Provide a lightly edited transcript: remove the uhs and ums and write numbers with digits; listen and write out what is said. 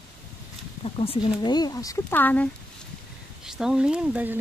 Tá conseguindo ver aí? Acho que tá, né? Estão lindas,